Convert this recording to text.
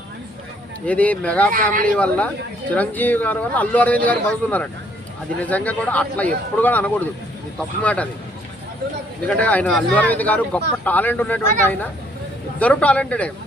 ఏది mega family వల్ల, చిరంజీవి గారి వల్ల అల్లు అరవింద్ గారు బతుకుతున్నారట. అది నిజంగా కూడా అట్లా ఎప్పుడు కూడా అనకూడదు, ఇది తప్పు మాట అది. ఎందుకంటే ఆయన అల్లు అరవింద్ గారు గొప్ప టాలెంట్ ఉన్నటువంటి ఆయన, ఇద్దరు టాలెంటెడే.